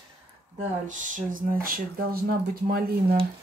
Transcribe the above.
Дальше, значит, должна быть малина.